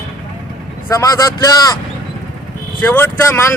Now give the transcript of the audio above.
समाजातल्या शेवटच्या.